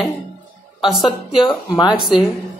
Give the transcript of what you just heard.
असत्य मार्ग से।